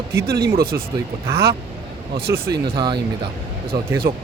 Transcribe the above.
뒤들림으로 쓸 수도 있고 다 쓸 수 있는 상황입니다. 그래서 계속.